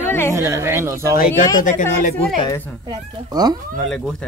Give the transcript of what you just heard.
Se le ven los ojos. Hay gatos de que no les gusta eso. ¿Ah? No les gusta.